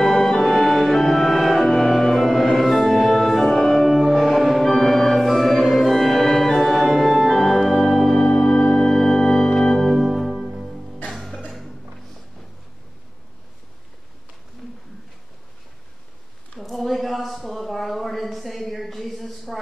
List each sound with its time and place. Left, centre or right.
0.0 s music: centre
5.3 s organ: centre
8.4 s music: centre
16.5 s a sound: centre